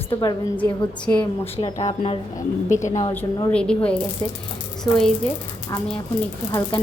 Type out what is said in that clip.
বুঝতে পারবেন যে হচ্ছে মশলাটা আপনার বেটে নেওয়ার জন্য রেডি হয়ে গেছে। সো এই যে আমি এখন একটু হালকা।